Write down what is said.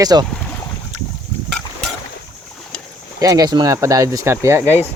Guys, oh. Yan guys, mga padali diskarte ya, guys.